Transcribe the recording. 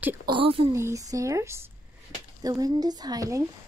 To all the naysayers, the wind is howling.